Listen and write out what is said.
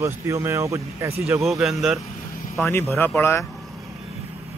बस्तियों में और कुछ ऐसी जगहों के अंदर पानी भरा पड़ा है।